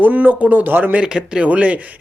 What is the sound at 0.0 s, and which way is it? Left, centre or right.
Speech, right.